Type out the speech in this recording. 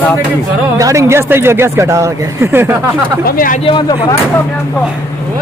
ગાડી ગેસ થઈ ગયો, ગેસ ઘટાડવા કે. તમે આજે વાંધો ભરાવો મેં તો.